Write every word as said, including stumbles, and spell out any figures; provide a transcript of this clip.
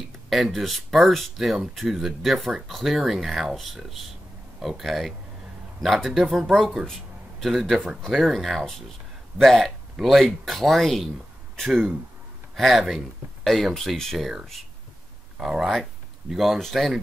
And dispersed them to the different clearinghouses, okay? Not the different brokers, to the different clearinghouses that laid claim to having A M C shares. All right? You gonna understand?